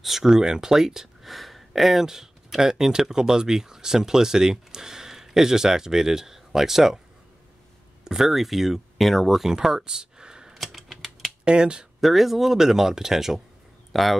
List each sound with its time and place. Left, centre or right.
0.0 s speech: centre
1.3 s speech: centre
8.0 s speech: centre
10.5 s typing: centre
11.4 s speech: right
12.0 s speech: centre